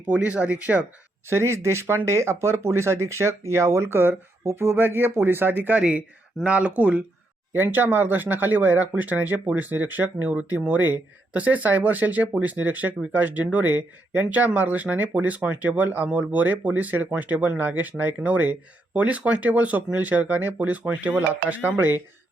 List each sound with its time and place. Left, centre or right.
0.2 s speech: right
1.3 s speech: right
6.4 s speech: right
7.5 s speech: right